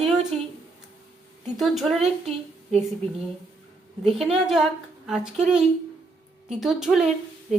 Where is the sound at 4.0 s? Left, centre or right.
Centre.